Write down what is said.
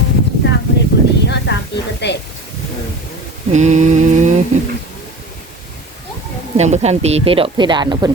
สร้างเฮ็ดบ่ดีเนาะ3 ปีก็แตก ยังบ่ทันตีเพดอกเพดานเนาะเพิ่น